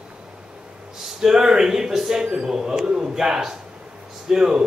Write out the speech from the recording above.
Stirring, imperceptible, a little gust, still.